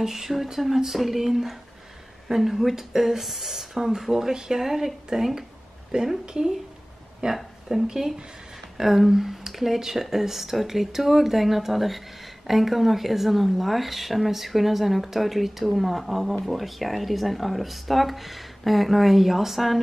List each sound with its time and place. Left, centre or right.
0.0 s speech: centre
5.9 s a woman's voice: right
7.2 s a woman's voice: right
7.7 s speech: centre